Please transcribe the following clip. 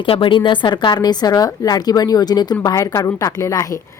लाडक्या बहिणींना सरकारने सरळ लाडकी बहीण योजनेतून बाहेर काढून टाकलेलं आहे.